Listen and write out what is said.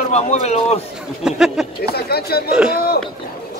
Muévelos. Esa cancha, hermano.